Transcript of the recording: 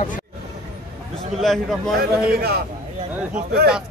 বিসমিল্লাহির রহমানির রহিম। উপস্থিত।